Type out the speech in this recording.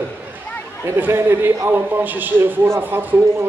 En degene die alle manches vooraf had gewonnen.